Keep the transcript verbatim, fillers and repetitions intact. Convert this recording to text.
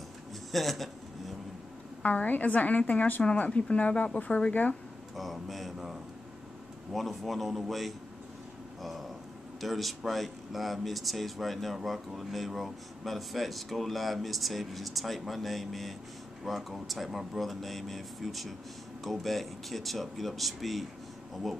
You know what I mean? All right. Is there anything else you want to let people know about before we go? Oh, man. Uh, one of one on the way. Uh, Dirty Sprite, live mixtapes right now, Rocco Denaro. Matter of fact, just go to live mixtape and just type my name in, Rocco, type my brother name in, Future. Go back and catch up, get up to speed on what